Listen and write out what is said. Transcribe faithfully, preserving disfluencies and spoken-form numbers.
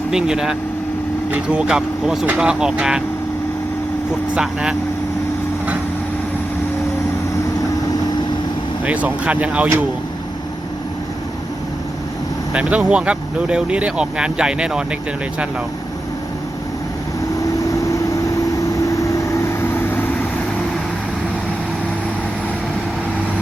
นิ่งอยู่นะฮะ ดี ทู กับโคมาสุก็ออกงาน ขุดสระนะฮะ ตอนนี้สองคันยังเอาอยู่ แต่ไม่ต้องห่วงครับ เร็วๆนี้ได้ออกงานใหญ่แน่นอน Next Generation เรา